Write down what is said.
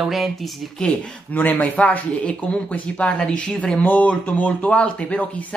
Laurentiis, il che non è mai facile, e comunque si parla di cifre molto molto alte, però chissà.